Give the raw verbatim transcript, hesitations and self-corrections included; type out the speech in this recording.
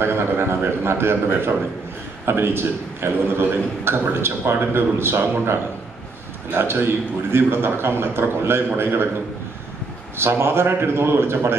നടനാണ് ആ വേഷം, നാട്ടുകാരന്റെ വേഷം അഭിനയിച്ച്. അയാൾ വന്നിട്ട് പറയും, ഒക്കെ വെളിച്ചപ്പാടിന്റെ ഒരു ഉത്സാഹം കൊണ്ടാണ്, അല്ലാച്ച ഈ ഗുരുതി ഇവിടെ നടക്കാൻ വന്ന എത്ര കൊല്ലായി മുടങ്ങി കിടക്കുന്നു, സമാധാനമായിട്ടിരുന്നോളൂ വെളിച്ചപ്പാടെ.